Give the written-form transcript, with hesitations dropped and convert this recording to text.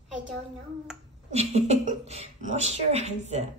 I don't know. Moisturizer.